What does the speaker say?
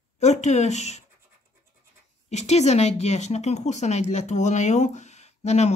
5-ös, és 11-es, nekünk 21 lett volna jó, de nem.